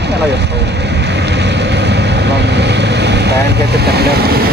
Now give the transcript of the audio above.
ఎలా చేస్తావు? టయానికి అయితే తినలేము.